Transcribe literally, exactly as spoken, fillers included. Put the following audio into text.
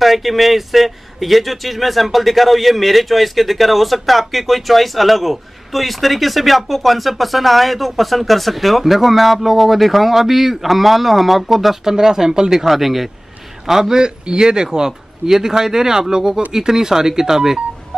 है कि मैं इससे ये जो चीज मैं सैंपल दिखा रहा हूँ ये मेरे चॉइस के दिखा रहा हूँ, हो सकता है आपकी कोई चॉइस अलग हो, तो इस तरीके से भी आपको कौन से पसंद आए तो पसंद कर सकते हो। देखो मैं आप लोगों को दिखाऊं, अभी हम मान लो हम आपको दस पंद्रह सैंपल दिखा देंगे। अब ये देखो आप, ये दिखाई दे रहे हैं आप लोगों को इतनी सारी किताबें।